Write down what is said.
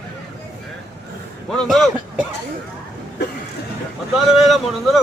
300, 14,300.